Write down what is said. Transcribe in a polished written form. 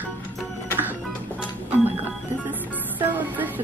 Oh my god, this is so difficult.